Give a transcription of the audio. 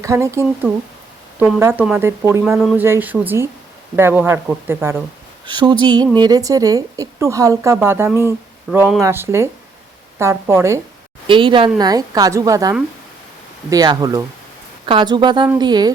এখানে কিন্তু তোমরা তোমাদের পরিমাণ অনুযায়ী সুজি ব্যবহার করতে পারো। সুজি নেড়েচেড়ে একটু হালকা বাদামি রং আসলে তারপরে এই রান্নায় কাজু বাদাম দেয়া হলো। কাজু বাদাম দিয়ে।